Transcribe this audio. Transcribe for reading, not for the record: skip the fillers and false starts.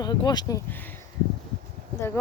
Trochę głośniej tego.